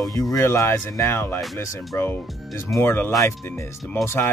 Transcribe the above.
You realizing now, like, listen, bro, there's more to life than this. The Most High